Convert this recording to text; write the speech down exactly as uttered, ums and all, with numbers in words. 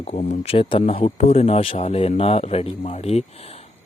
ಮುಂಚೆ ತನ್ನ ಹುಟ್ಟೂರಿನ ಶಾಲೆಯನ್ನು ರೆಡಿ ಮಾಡಿ.